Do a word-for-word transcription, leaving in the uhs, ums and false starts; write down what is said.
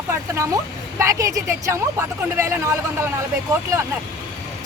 కాపాడుతున్నాము, package తెచ్చాము, పదకొండు వేల నాలుగు వందల నలభై కోట్లు అన్నారు.